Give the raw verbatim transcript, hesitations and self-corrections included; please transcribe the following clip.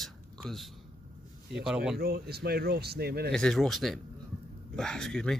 Because you got a one. Ro- it's my roast name, innit? It's his roast name. Excuse me.